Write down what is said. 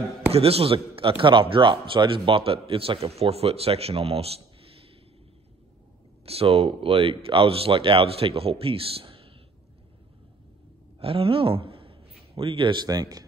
Because this was a cutoff drop, so I just bought that. It's like a 4-foot section almost. So like I was just like, yeah, I'll just take the whole piece. I don't know. What do you guys think?